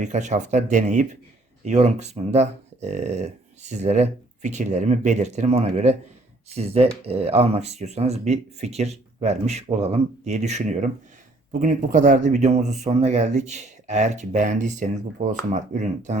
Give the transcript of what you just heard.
Birkaç hafta deneyip yorum kısmında sizlere fikirlerimi belirtirim. Ona göre siz de almak istiyorsanız bir fikir vermiş olalım diye düşünüyorum. Bugünlük bu kadardı. Videomuzun sonuna geldik. Eğer ki beğendiyseniz bu Polosmart ürünü